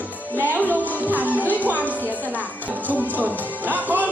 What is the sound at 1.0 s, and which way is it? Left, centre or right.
Music, right.